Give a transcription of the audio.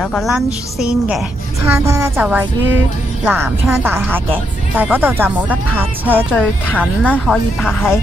有個 lunch 先嘅餐廳呢，就位於南昌大廈嘅，但係嗰度就冇得泊車，最近呢可以泊喺。